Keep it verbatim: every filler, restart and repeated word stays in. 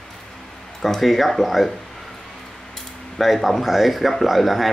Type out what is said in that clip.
Còn khi gấp lại, đây tổng thể gấp lại là hai.